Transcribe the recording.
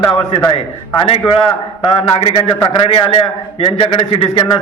अवस्थेत आहे. अनेक वेळा नागरिकांच्या तक्रारी आल्या, यांच्याकडे CT scan.